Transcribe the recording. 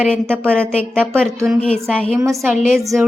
पर्यंत परत एकदा परतून घ्यायचं आहे. मसाले जळू.